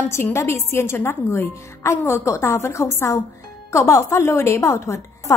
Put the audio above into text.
Chính đã bị xiên cho nát người, ai ngờ cậu ta vẫn không sao. Cậu bạo phát lôi đế bảo thuật.